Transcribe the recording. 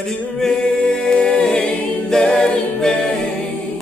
It rain, let it rain.